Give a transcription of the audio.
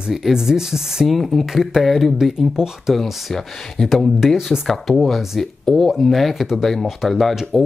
Existe sim um critério de importância. Então, destes 14, o Néctar da Imortalidade, ou